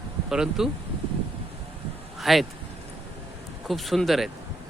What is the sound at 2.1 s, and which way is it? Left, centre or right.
Speech, centre.